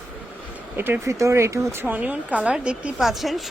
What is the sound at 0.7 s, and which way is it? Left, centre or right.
Speech, right.